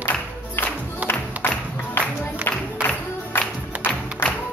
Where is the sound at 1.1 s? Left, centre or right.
Left.